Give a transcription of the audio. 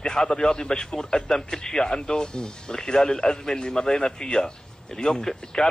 الاتحاد الرياضي مشكور قدم كل شيء عنده من خلال الأزمة اللي مرينا فيها. اليوم كان.